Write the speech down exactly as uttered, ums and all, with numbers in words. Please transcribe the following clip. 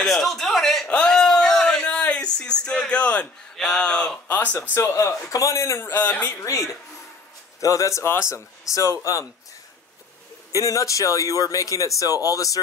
I'm still doing it. Oh, it. Nice. He's still going. Yeah, uh, no. Awesome. So uh, come on in and uh, yeah, meet Reed. Oh, that's awesome. So, um, in a nutshell, you are making it so all the